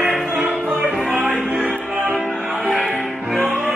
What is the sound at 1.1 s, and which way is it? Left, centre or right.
Music, right.